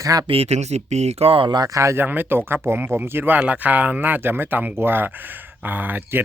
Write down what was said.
5 ปีถึง 10 ปีก็ราคายังไม่ตกครับผม ผมคิดว่าราคาน่าจะไม่ต่ำกว่า